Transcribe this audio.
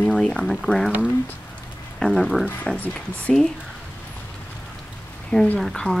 On the ground and the roof, as you can see. Here's our car.